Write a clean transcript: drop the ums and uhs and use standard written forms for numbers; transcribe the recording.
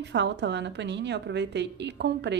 Falta lá na Panini, eu aproveitei e comprei.